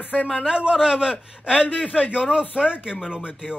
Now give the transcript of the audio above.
Semanal, whatever, él dice, yo no sé quién me lo metió.